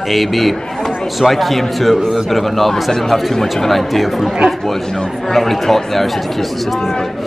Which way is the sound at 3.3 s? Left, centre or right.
Centre.